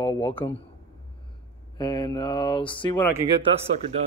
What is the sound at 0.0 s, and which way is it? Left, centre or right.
Speech, centre.